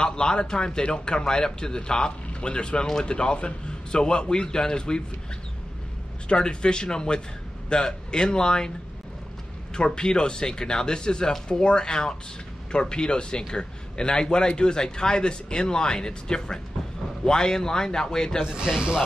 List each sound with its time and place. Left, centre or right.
0.0 s a man's voice: centre
6.2 s a man's voice: left
9.8 s a man's voice: left
18.5 s speech: centre